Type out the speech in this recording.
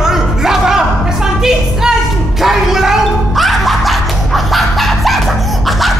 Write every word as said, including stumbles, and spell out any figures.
Lover! Das waren Dienstreisen! Kein Urlaub!